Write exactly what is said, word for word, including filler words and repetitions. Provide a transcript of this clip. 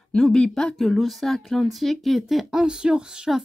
N'oublie pas que l'océan Atlantique était en surchauffe.